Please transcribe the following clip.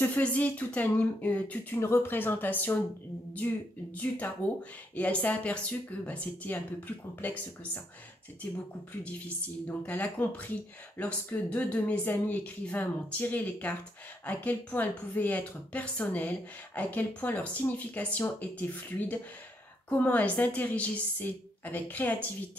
Se faisait toute une représentation du tarot et elle s'est aperçue que c'était un peu plus complexe que ça. C'était beaucoup plus difficile. Donc elle a compris, lorsque deux de mes amis écrivains m'ont tiré les cartes, à quel point elles pouvaient être personnelles, à quel point leur signification était fluide, comment elles interagissaient avec créativité.